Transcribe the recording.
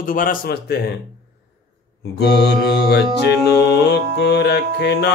दोबारा समझते हैं। गुरु वचनों को रखना।